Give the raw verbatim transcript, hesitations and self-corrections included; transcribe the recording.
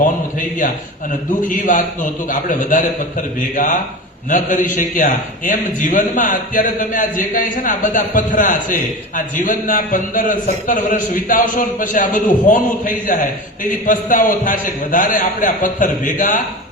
હોનું થઈ ગયા. અને દુઃખ એ વાતનું હતું કે આપણે વધારે પથ્થર ભેગા ન કરી શક્યા. એમ જીવનમાં અત્યારે તમે આ જે કાંઈ છે ને, આ બધા પથરા છે. આ જીવનના પંદર સત્તર વર્ષ વિતાવશો ને પછી આ બધું હોનું થઈ જાય, તેથી પસ્તાવો થશે કે વધારે આપણે આ પથ્થર ભેગા.